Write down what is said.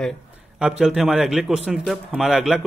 है। अब चलते हैं हमारे अगले क्वेश्चन की तरफ। हमारा अगला